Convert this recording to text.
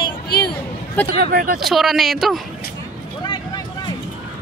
Thank you. Photographer ko. Tsura na ito.